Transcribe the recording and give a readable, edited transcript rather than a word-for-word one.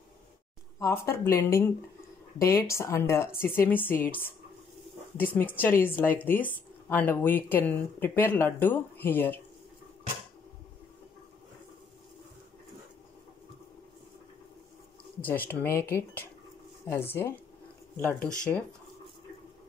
After blending dates and sesame seeds, this mixture is like this, and we can prepare laddu here. Just make it as a laddu shape.